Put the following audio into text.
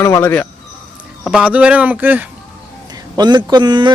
വളരുക. അപ്പോൾ അതുവരെ നമുക്ക് ഒന്നിക്കൊന്ന്.